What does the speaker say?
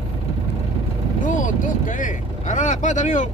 No, toca, Agarra la pata, amigo.